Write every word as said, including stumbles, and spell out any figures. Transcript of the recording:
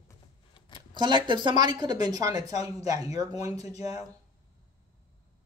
Collective, somebody could have been trying to tell you that you're going to jail.